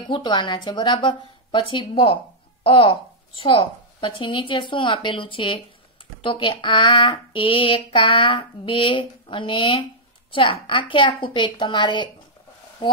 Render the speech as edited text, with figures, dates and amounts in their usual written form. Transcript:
ઘૂંટવાના છે, બરાબર? પછી બ, અ, છ. પછી નીચે શું આપેલું છે? તો કે આ, એ, કા, બે અને ચા. આખે આખું પેજ તમારે.